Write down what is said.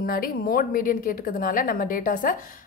முன்னாடி mode median கேட்டுக்கிறதுனால நம்ம டேட்டாஸை